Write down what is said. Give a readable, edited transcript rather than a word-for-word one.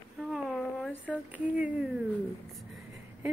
Oh, it's so cute.